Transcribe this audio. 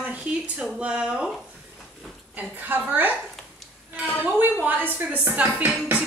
The heat to low and cover it. Now what we want is for the stuffing to